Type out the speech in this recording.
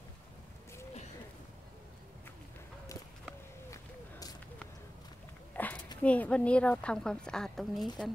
นี่วันนี้เราทำความสะอาดตรงนี้กัน